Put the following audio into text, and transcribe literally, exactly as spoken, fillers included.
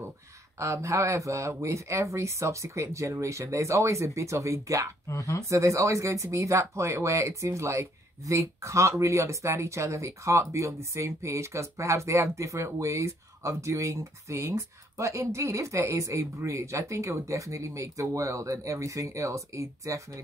Um, however, with every subsequent generation, there's always a bit of a gap. Mm-hmm. So there's always going to be that point where it seems like they can't really understand each other. They can't be on the same page because perhaps they have different ways of doing things. But indeed, if there is a bridge, I think it would definitely make the world and everything else a definitely.